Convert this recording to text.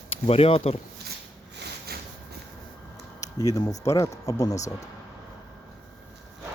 Варіатор. Їдемо вперед або назад.